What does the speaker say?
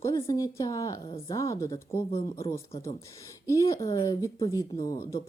Заняття за додатковим розкладом. І відповідно до